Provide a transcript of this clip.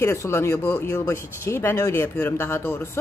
Kere sulanıyor bu yılbaşı çiçeği. Ben öyle yapıyorum daha doğrusu.